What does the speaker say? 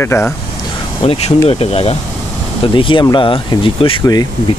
এটা অনেক সুন্দর একটা জায়গা। তো দেখি আমরা রিকোয়েস্ট করি।